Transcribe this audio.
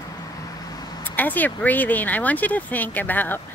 As you're breathing, I want you to think about